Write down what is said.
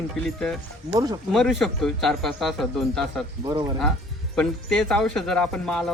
पिली तर मरू शकतो. मरू शकतो 4-5 तासात, 2 तासात. बरोबर आहे. हा, पण तेच औषध जर आपण माला.